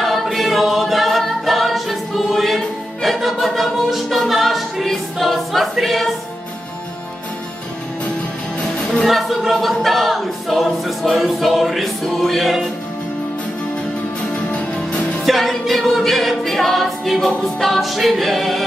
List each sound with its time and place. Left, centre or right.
0.0 s a capella: centre
9.0 s choir: centre
15.2 s music: centre